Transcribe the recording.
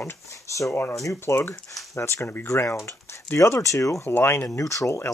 So on our new plug, that's going to be ground. The other two, line and neutral,